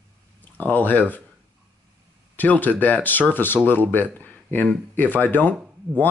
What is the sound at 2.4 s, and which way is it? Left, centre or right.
Speech, left.